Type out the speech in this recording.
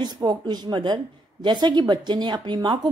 Spoke to his mother, जैसा कि बच्चे ने अपनी माँ को।